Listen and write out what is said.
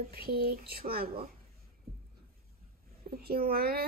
The pH level. If you want